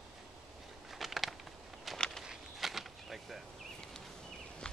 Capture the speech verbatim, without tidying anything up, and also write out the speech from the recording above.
Like that.